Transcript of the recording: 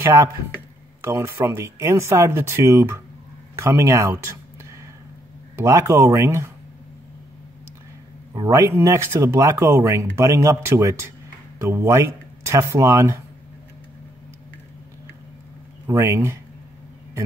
Cap going from the inside of the tube, coming out. Black O-ring. Right next to the black O-ring, butting up to it, the white Teflon ring. And